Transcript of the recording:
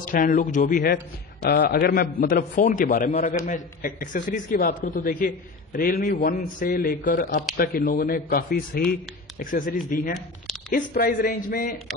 Hand look जो भी है। अगर मैं मतलब फोन के बारे में और अगर मैं एक्सेसरीज की बात करूं तो देखिए Realme 1 से लेकर अब तक इन लोगों ने काफी सही एक्सेसरीज दी हैं इस प्राइस रेंज में।